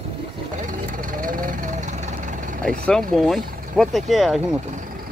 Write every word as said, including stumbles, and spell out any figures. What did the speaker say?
Aí são bons, hein? Quanto é que é a junta?